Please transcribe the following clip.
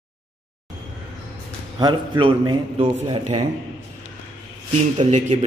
हर floor में 2 flat हैं, 3 तल्ले के।